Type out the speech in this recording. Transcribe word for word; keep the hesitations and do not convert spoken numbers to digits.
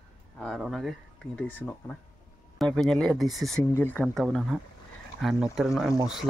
ᱟᱨ ᱚᱱᱟᱜᱮ ᱛᱤᱱᱨᱮ ᱤᱥᱤᱱᱚᱜ ᱠᱟᱱᱟ᱾ ᱱᱚᱜᱼᱚᱭ ᱯᱮ ᱧᱮᱞᱮᱫᱼᱟ ᱫᱮᱥᱤ ᱥᱤᱢ ᱡᱤᱞ ᱠᱟᱱ ᱛᱟᱵᱚᱱᱟ ᱱᱟᱦᱟᱜ᱾ ᱟᱨ ᱱᱚᱛᱮ ᱨᱮ ᱱᱚᱜᱼᱚᱭ ᱢᱚᱥᱞᱟ।